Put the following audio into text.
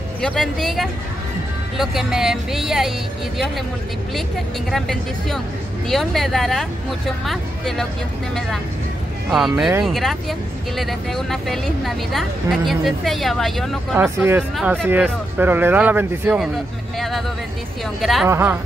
Dios bendiga lo que me envía y Dios le multiplique en gran bendición. Dios le dará mucho más de lo que usted me da. Amén. Y gracias, y le deseo una feliz Navidad. Aquí en Cecella va, yo no conozco su nombre, así es, pero le da la bendición. Me ha dado bendición. Gracias. Ajá.